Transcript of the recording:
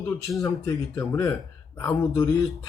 진 상태이기 때문에 나무들이